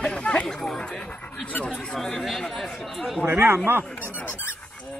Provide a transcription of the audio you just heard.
U premiammo?